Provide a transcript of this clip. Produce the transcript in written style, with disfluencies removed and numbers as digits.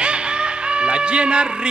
La llena.